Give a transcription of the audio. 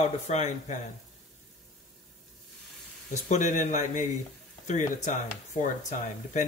Out the frying pan. Let's put it in like maybe 3 at a time, 4 at a time, depending.